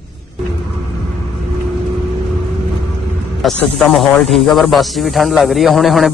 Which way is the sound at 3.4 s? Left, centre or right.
Centre.